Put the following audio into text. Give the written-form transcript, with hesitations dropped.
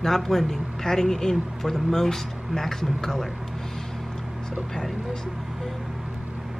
Not blending, patting it in for the most maximum color. So patting this in.